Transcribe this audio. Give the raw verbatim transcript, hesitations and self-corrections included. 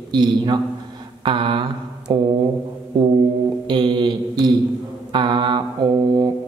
E เนาะ R O U A E R O.